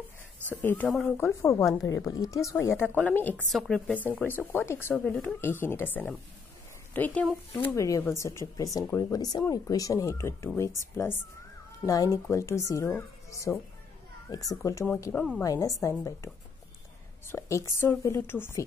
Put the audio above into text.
চ' এইটো আমাৰ হৈ গ'ল for one variable. এতিয়া চোৱা, ইয়াত অকল আমি এক্সক ৰিপ্ৰেজেণ্ট কৰিছোঁ। ক'ত এক্সৰ ভেলুটো? এইখিনিত আছে না। তো এতিয়া মোক টু ভেৰিয়েবলছত ৰিপ্ৰেজেণ্ট কৰিব দিছে। মোৰ ইকুৱেশ্যন সেইটোৱে, 2x plus 9 equal to 0. So x equal to মই কি পাম? Minus 9 by 2. So এক্সৰ ভেলুটো ফিক্স।